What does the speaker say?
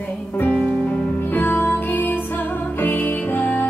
여기서 기다려.